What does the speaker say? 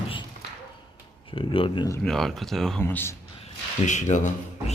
Şöyle gördüğünüz gibi arka tarafımız yeşil alan.